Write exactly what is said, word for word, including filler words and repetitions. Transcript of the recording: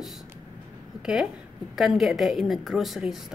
Okay, you can get that in the grocery store.